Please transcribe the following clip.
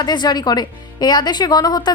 আদেশ জারি করে। এই আদেশে গণহত্যা।